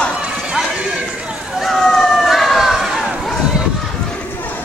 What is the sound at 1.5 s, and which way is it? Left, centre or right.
Run, centre.